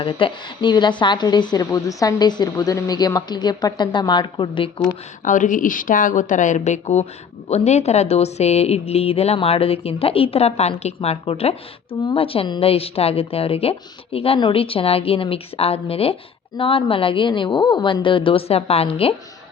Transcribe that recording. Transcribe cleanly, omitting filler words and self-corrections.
ಆಗುತ್ತೆ. ನೀವೆಲ್ಲ ಸ್ಯಾಟರ್ಡೇಸ್ ಇರ್ಬೋದು, ಸಂಡೇಸ್ ಇರ್ಬೋದು, ನಿಮಗೆ ಮಕ್ಕಳಿಗೆ ಪಟ್ಟಂತ ಮಾಡಿಕೊಡ್ಬೇಕು, ಅವರಿಗೆ ಇಷ್ಟ ಆಗೋ ಥರ ಇರಬೇಕು. ಒಂದೇ ಥರ ದೋಸೆ, ಇಡ್ಲಿ ಇದೆಲ್ಲ ಮಾಡೋದಕ್ಕಿಂತ ಈ ಥರ ಪ್ಯಾನ್ ಕೇಕ್ ಮಾಡಿಕೊಟ್ರೆ ತುಂಬ ಚೆಂದ ಇಷ್ಟ ಆಗುತ್ತೆ ಅವರಿಗೆ. ಈಗ ನೋಡಿ, ಚೆನ್ನಾಗಿ ಮಿಕ್ಸ್ ಆದಮೇಲೆ ನಾರ್ಮಲಾಗಿ ನೀವು ಒಂದು ದೋಸೆ ಪ್ಯಾನ್ಗೆ.